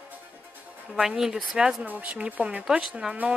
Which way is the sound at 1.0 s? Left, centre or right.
Centre.